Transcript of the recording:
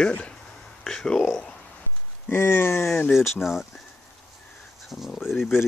Good. Cool. And it's not. Some little itty bitty.